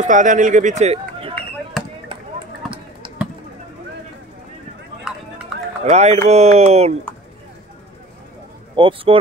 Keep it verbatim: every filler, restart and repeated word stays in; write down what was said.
उस्ताद अनिल के पीछे। Right ball, off score.